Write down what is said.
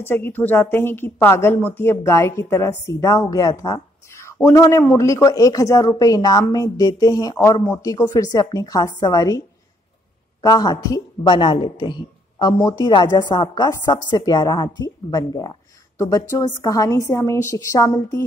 आश्चर्यचकित हो जाते हैं कि पागल मोती अब गाय की तरह सीधा हो गया था। उन्होंने मुरली को 1000 रुपये इनाम में देते हैं और मोती को फिर से अपनी खास सवारी का हाथी बना लेते हैं। अब मोती राजा साहब का सबसे प्यारा हाथी बन गया। तो बच्चों, इस कहानी से हमें शिक्षा मिलती।